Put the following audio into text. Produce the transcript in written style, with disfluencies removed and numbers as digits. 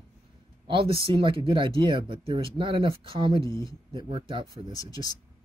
All of this seemed like a good idea, but there was not enough comedy that worked out for this. It just